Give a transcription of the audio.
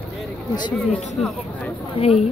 Deixa eu ver aqui. É.